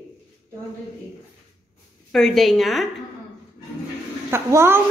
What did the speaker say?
208. Per day nga? Wow!